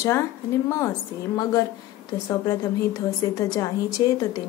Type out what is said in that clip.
અને મ સે મગર. તો સૌપ્રથમ અહીં ધ સે ધજા અહીં છે, તો તેને.